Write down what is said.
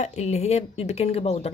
اللي هي ال baking powder.